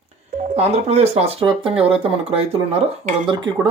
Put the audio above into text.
ఆంధ్రప్రదేశ్ రాష్ట్ర వ్యాప్తంగా ఎవరైతే మనకు రైతులు ఉన్నారో వారందరికీ కూడా.